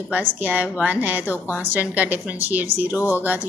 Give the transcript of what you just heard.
पास क्या है, 1 है, तो कांस्टेंट का डिफरेंशिएट 0 होगा। तो।